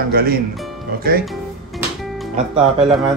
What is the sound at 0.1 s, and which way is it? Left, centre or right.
Speech, right.